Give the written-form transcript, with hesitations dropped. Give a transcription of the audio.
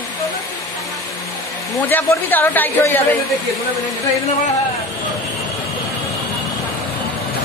মোজা পরবি তো আরো টাইট হয়ে যাবে।